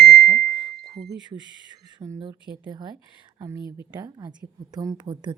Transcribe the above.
করে খাও, খুবই সুন্দর খেতে হয়। আমি এটা আজকে প্রথম পদ্ধতি।